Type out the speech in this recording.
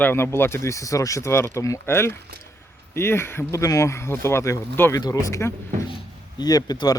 На Булаті 244 L. І будемо готувати його до відгрузки. Є підтвердження.